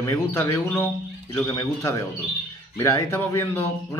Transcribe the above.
Me gusta de uno y lo que me gusta de otro. Mira, ahí estamos viendo una